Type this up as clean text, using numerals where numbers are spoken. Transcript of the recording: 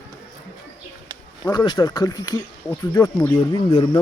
Arkadaşlar 42 34 mu oluyor bilmiyorum ben.